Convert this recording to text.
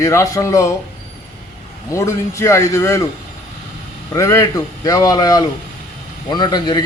ఈ రాష్ట్రంలో 3 నుంచి 5 వేలు ప్రైవేటు దేవాలయాలు ఉండటం జరిగింది.